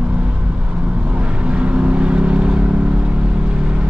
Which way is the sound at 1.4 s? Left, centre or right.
Right.